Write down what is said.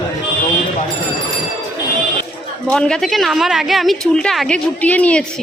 বনগাঁ থেকে নামার আগে আমি চুলটা আগে গুটিয়ে নিয়েছি।